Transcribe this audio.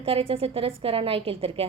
करायचं असेल तरच करा, नाही केलं तर काय.